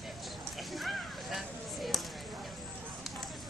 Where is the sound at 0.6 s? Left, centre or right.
Centre.